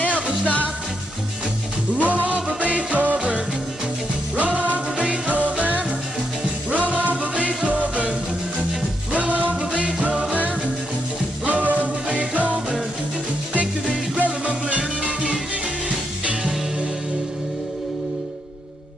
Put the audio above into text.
Never stop. Roll over Beethoven. Roll over Beethoven. Roll over Beethoven. Roll over Beethoven. Roll over Beethoven. Stick to these rhythm and blues.